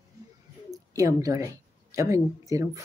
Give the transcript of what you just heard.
Eu melhorei. Eu venho pedir um.